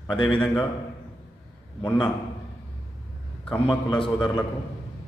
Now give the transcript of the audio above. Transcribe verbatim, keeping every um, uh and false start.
అదేవిధంగా మొన్న కమ్మ కుల సోదరులకు.